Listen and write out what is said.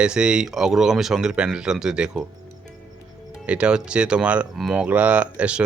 এসে এই অগ্রগামী সংঘের প্যান্ডেলটা অন্তত দেখো। এটা হচ্ছে তোমার মগরা।